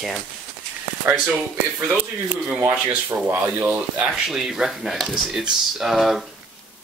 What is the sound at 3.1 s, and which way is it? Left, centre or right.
Speech, right.